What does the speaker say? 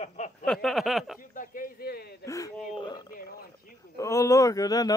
É tipo daqueles bandeirão antigos. Ô, louco, não é não.